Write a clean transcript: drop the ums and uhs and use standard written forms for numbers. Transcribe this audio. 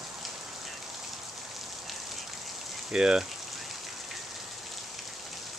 Yeah.